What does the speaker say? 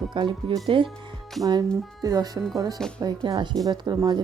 কালী পুজোতে মায়ের মূর্তি দর্শন করো, সবাইকে আশীর্বাদ করো মা।